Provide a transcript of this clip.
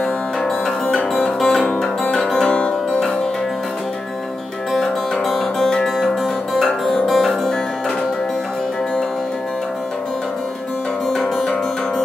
(no speech)